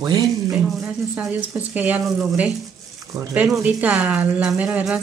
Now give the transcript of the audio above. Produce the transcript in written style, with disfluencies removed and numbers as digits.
Bueno. Pero gracias a Dios pues que ya lo logré. Correcto. Pero ahorita la mera verdad.